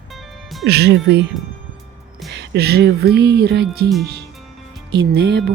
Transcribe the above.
Живи, живи й радій, і небо.